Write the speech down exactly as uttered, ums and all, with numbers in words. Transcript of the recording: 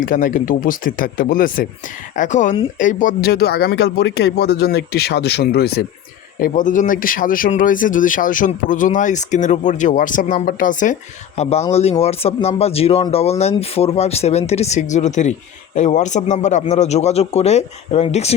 পিলখানায় কিন্তু উপস্থিত থাকতে বলেছে। এখন এই পদ যেহেতু আগামীকাল পরীক্ষা, এই পদের জন্য একটি সাজেশন রয়েছে। এই পদের জন্য একটি সাজেশন রয়েছে। যদি সাজেশন প্রয়োজন হয়, স্ক্রিনের উপর যে হোয়াটসঅ্যাপ নাম্বারটা আছে, Bangla link WhatsApp number zero one double nine four five seven three six zero three, এই হোয়াটসঅ্যাপ নাম্বারে আপনারা যোগাযোগ করে এবং ডিসক্রিপশন।